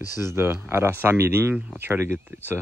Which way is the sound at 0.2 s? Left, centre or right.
Centre.